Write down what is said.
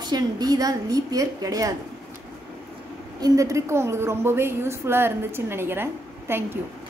Option D தான் leap year கிடையாது. இந்த ட்ரிக் உங்களுக்கு ரொம்பவே யூஸ்ஃபுல்லாக இருந்துச்சுன்னு நினைக்கிறேன். Thank you.